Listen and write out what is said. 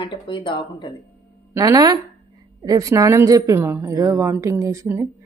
అంటే పోయి దాక్కుంటుంది. నానా రేపు స్నానం చెప్పిమా, ఈరోజు వామిటింగ్ చేసింది.